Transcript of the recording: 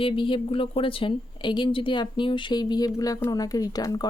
যে বিহেভগুলো করেছেন, এগেন যদি আপনিও সেই বিহেভগুলো এখন ওনাকে রিটার্ন করেন।